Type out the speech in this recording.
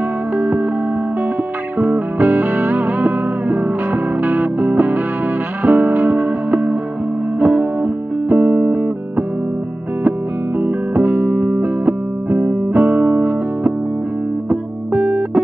(no speech)